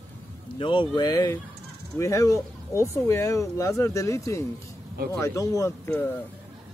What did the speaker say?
No way. We have laser deleting. No, I don't want.